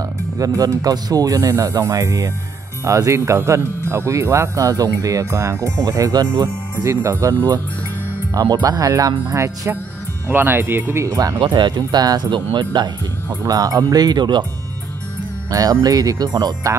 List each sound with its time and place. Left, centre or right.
0.4 s speech: right
8.4 s speech: right
10.2 s speech: right
11.1 s speech: right
13.4 s speech: right
15.5 s speech: right